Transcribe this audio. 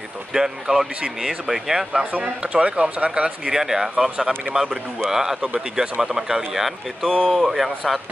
Gitu. Dan kalau di sini sebaiknya langsung, kecuali kalau misalkan kalian sendirian ya, kalau misalkan minimal berdua atau bertiga sama teman kalian, itu yang saat